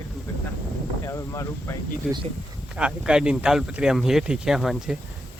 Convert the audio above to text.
કરતા. હવે મારું ઉપાય કીધું છે કે આ કાઢીને તાલપત્રી આમ હેઠી ખેંચવાની છે.